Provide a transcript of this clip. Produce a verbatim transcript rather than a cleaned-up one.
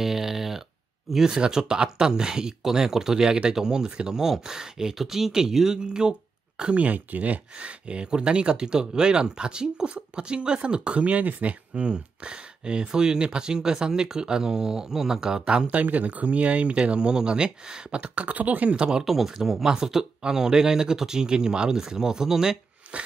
えー、ニュースがちょっとあったんで、一個ね、これ取り上げたいと思うんですけども、えー、栃木県遊戯業組合っていうね、えー、これ何かっていうと、いわゆるあの、パチンコ、パチンコ屋さんの組合ですね。うん。えー、そういうね、パチンコ屋さんでく、あのー、のなんか団体みたいな組合みたいなものがね、また各都道府県で多分あると思うんですけども、まあ、それと、あの、例外なく栃木県にもあるんですけども、そのね、